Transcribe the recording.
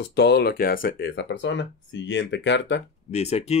Es todo lo que hace esa persona. Siguiente carta. Dice aquí.